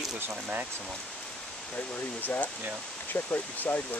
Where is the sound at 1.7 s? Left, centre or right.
Left.